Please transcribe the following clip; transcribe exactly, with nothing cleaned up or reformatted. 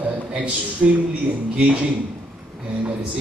Uh, extremely engaging and at the same